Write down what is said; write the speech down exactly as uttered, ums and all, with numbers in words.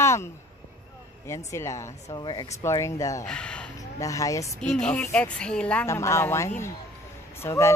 Um, yan sila. So we're exploring the the highest peak Inhale, of exhale lang na Tam-awan. malalim. So galing